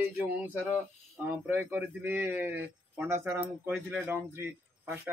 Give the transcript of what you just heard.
ଏଇ ଯେଉଁ ଅଣୁସାର ପ୍ରୟୋଗ କରିଥିଲି, ପଣ୍ଡା ସାର୍ ଆମକୁ କହିଥିଲେ ଡମ୍ 3 ଫାଷ୍ଟ।